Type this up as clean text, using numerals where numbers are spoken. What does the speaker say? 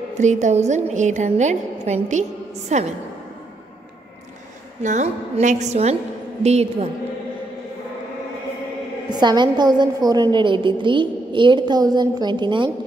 3827. Now next one, D one, 7483, 8029.